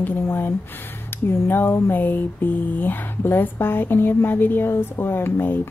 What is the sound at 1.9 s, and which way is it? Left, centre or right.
Speech, left.